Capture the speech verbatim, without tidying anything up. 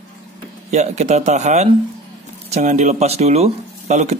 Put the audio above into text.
Ya, kita tahan, jangan dilepas dulu. Lalu kita